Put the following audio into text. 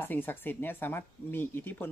สิ่งศักดิ์สิทธิ์เนี่ยสามารถมีอิทธิพล